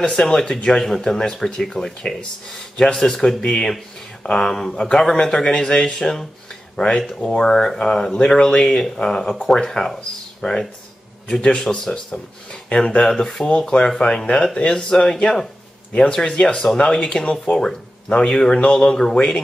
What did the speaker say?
Of similar to judgment in this particular case. Justice could be a government organization, right, or literally a courthouse, right, judicial system. And the Fool clarifying that is, yeah, the answer is yes. So now you can move forward. Now you are no longer waiting.